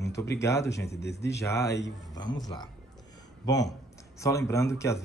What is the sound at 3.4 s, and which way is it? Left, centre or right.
Speech, centre.